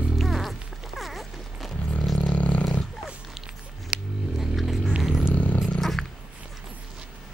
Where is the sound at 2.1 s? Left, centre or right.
Left.